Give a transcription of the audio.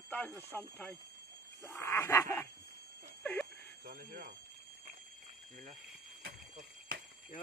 Tai samthai.